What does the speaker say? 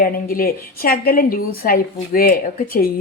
ആണെങ്കിൽ ശകലം ലൂസായി പോവുകയോ ഒക്കെ ചെയ്യും.